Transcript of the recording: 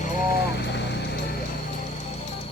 Tolong.